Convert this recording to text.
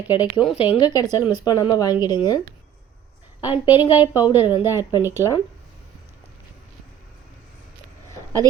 கிடைக்கும். ஸோ எங்கே கிடைச்சாலும் மிஸ் பண்ணாமல் வாங்கிடுங்க. அண்ட் பெருங்காய பவுடர் வந்து ஆட் பண்ணிக்கலாம். அதே.